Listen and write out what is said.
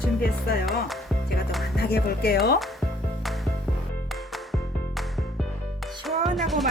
준비했어요. 제가 또 맛나게 해볼게요. 시원하고.